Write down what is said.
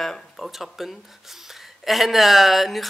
Boodschappen. En nu